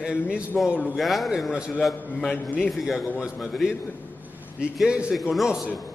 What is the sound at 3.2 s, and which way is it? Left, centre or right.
Speech, centre.